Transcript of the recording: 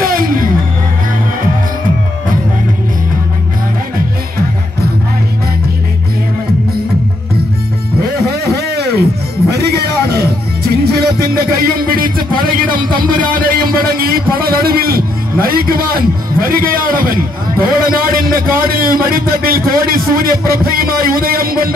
വരികയാണ്. ചിഞ്ചിലത്തിന്റെ കൈയും പിടിച്ച് പഴയിടം തമ്പുരാനെയും വണങ്ങി പടനടുവിൽ നയിക്കുവാൻ വരികയാണവൻ. തോളനാടിന്റെ കാടിൽ മടിത്തട്ടിൽ കോടി സൂര്യപ്രഭയുമായി ഉദയം കൊണ്ട്.